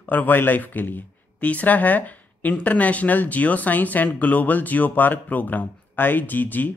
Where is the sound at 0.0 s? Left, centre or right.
Left.